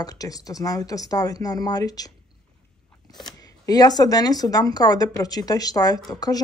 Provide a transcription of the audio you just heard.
Često znaju to staviti na ormarić. I ja sad Denisu dam kao da pročitaj šta je to. Kaže